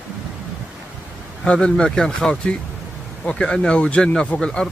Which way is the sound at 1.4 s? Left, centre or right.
Centre.